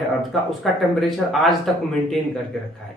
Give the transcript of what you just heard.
अर्थ का, उसका टेम्परेचर आज तक मेंटेन करके रखा है।